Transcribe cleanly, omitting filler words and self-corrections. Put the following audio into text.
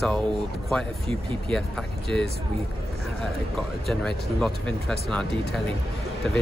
Sold quite a few PPF packages. We generated a lot of interest in our detailing division.